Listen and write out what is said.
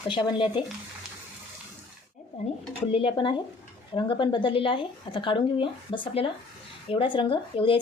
कशा बनल्या ते आणि फुललेल्या पण आहेत, रंग पण बदललेला आहे. आता काढून घेऊया. बस आपल्याला एवढाच रंग येऊ द्यायचा.